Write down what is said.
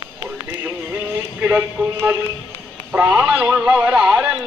കൊള്ളിയും മിന്നിക്കിടക്കുന്നതിൽ പ്രാണനുള്ളവരാരൻ.